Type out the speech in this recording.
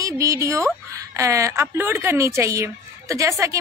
Video upload करनी चाहिए। तो जैसा कि